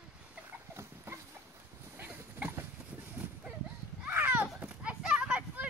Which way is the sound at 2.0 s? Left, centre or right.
Right.